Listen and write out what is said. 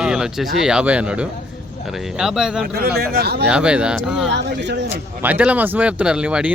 ఈయన వచ్చేసి 50 అన్నాడు. అరే 55 అంటున్నాడు. 55? మధ్యలో మస్తు చెప్తున్నారు నువ్వు అడిగి.